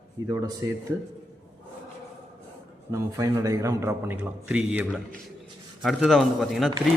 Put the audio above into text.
இதோட சேர்த்து நம்ம final diagram draw பண்ணிக்கலாம் 3ஏவில். அடுத்ததாக வந்து பார்த்திங்கன்னா 3.